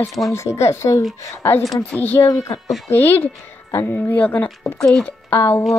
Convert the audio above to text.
One you can get. So as you can see here, we can upgrade, and we are gonna upgrade our.